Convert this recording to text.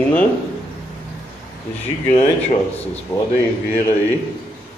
Gigante, ó, vocês podem ver aí.